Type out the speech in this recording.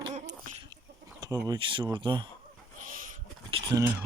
Tabii bu ikisi burada. İki tane.